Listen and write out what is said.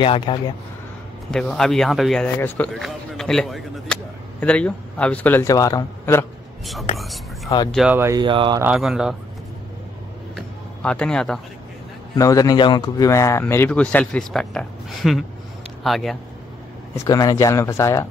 आ गया, आ गया। देखो अब यहाँ पे भी आ जाएगा। इसको ले इधर आइयो, अब इसको ललचवा रहा हूँ, इधर आ जा भाई यार, आ कौन रहा, आता नहीं आता। मैं उधर नहीं जाऊँगा क्योंकि मेरी भी कोई सेल्फ रिस्पेक्ट है। आ गया, इसको मैंने जाल में फंसाया।